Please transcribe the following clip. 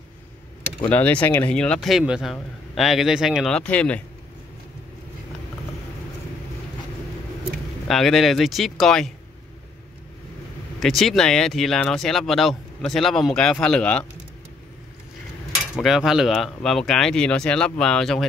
Của nó dây xanh này hình như nó lắp thêm rồi sao? À, cái dây xanh này nó lắp thêm này. À, cái đây là dây chip coi. Cái chip này ấy, thì là nó sẽ lắp vào đâu? Nó sẽ lắp vào một cái pha lửa. Một cái pha lửa và một cái thì nó sẽ lắp vào trong hệ.